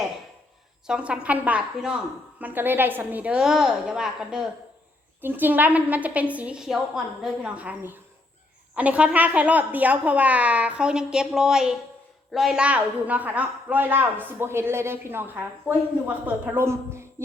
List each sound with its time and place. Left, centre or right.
0.9 s a woman's voice: centre
3.3 s speech: centre
5.2 s a woman's voice: right
6.6 s speech: centre
7.4 s a woman's voice: right; by 12.5 s centre
12.5 s a woman's voice: right